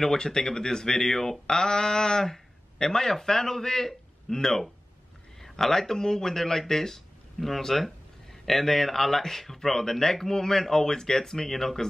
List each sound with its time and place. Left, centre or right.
0.0 s speech: centre
0.9 s speech: centre